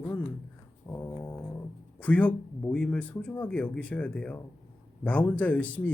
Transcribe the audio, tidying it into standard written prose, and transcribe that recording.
구역 모임을 소중하게 여기셔야 돼요. 나 혼자 열심히.